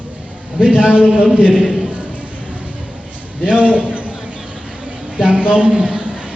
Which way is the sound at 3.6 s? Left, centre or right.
Right.